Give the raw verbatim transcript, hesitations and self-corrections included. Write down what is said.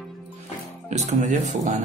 इसको मुझे फुगाना।